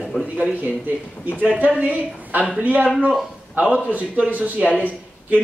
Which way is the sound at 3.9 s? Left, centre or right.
Right.